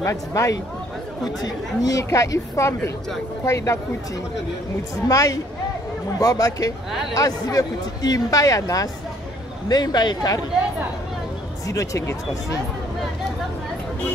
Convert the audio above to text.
Madzimai, kuti nyika ifambe kwaida kuti mudzimai mumba make azive kuti imba yanhasi neimba yekare dzinochengetwa sei.